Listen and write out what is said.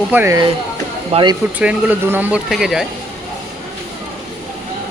ওপারে বারুইপুর ট্রেনগুলো 2 নম্বর থেকে যায়।